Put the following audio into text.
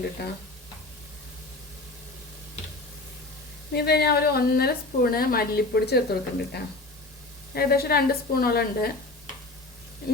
കേട്ടോ. ഇനി ഇത് ഞാൻ ഒരു 1.5 സ്പൂണ് മല്ലിപ്പൊടി ചേർത്ത് കൊടുക്കുന്നുണ്ട് കേട്ടോ. ഏകദേശം 2 സ്പൂണോളം ഉണ്ട്.